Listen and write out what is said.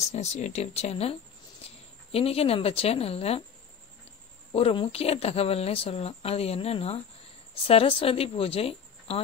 Business YouTube channel. இன்றைக்கி நம்ம சேனலில் ஒரு முக்கிய தகவல்னே சொல்லலாம். அது என்னென்னா, சரஸ்வதி பூஜை.